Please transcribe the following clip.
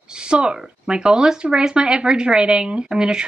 So my goal is to raise my average rating. I'm going to